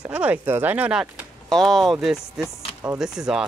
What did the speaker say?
I like those. I know not all this, oh, this is awesome.